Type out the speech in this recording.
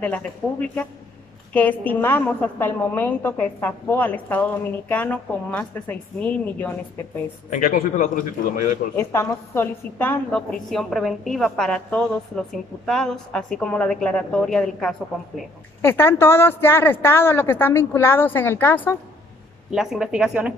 De la República, que estimamos hasta el momento que estafó al Estado Dominicano con más de 6.000 millones de pesos. ¿En qué consiste la solicitud de medida de coerción? Estamos solicitando prisión preventiva para todos los imputados, así como la declaratoria del caso complejo. ¿Están todos ya arrestados los que están vinculados en el caso? Las investigaciones